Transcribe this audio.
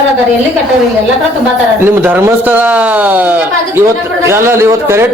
ಅದಾರ, ಎಲ್ಲಿ ಕೆಟ್ಟವ್ರು ಇಲ್ಲ, ಎಲ್ಲ ಕಡೆ ತುಂಬಾ ತರ. ನಿಮ್ಮ ಧರ್ಮಸ್ಥಳ ಇವತ್ತು ಎಲ್ಲ ಇವತ್ತು ಕರೆಕ್ಟ್.